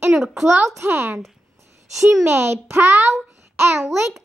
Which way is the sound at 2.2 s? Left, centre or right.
Right.